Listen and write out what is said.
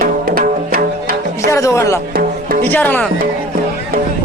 विचारा दोघांना, विचारा ना.